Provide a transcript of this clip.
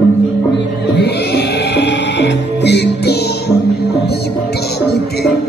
Itu buta buti.